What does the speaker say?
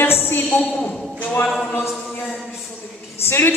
Merci beaucoup. The one who knows the end before the beginning. Celui